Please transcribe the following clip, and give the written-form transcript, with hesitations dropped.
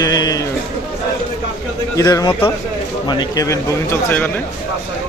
ঈদের মতো মানে কেবিন বুকিং চলছে এখানে।